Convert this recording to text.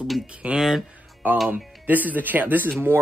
Can. This is the channel. This is more.